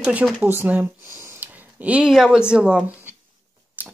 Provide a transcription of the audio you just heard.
Очень вкусные. И я вот взяла.